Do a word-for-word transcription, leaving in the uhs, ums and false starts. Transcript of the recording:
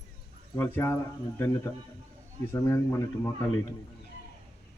ఇవాళ చాలా ధన్యత ఈ సమయానికి మన ఇటు మోకాళ్ళు వేయటం.